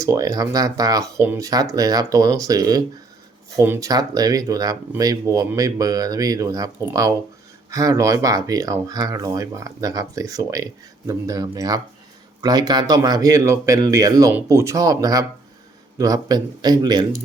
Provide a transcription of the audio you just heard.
สวยครับหน้าตาคมชัดเลยครับ ตัวหนังสือ คมชัดเลยพี่ดูนะครับ ไม่บวมไม่เบลอนะพี่ดูนะครับ ผมเอา500 บาทพี่เอา500 บาทนะครับสวยๆเดิมๆเลยครับ รายการต่อมาพี่เราเป็นเหรียญหลวงปู่ชอบนะครับ ดูครับเป็นเหรียญ